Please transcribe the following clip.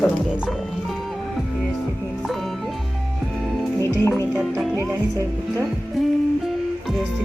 करून घ्यायचं आहे. व्यवस्थित मिक्स करून घेऊ. मीठही मी त्यात टाकलेलं आहे चवीपुरतं. व्यवस्थित.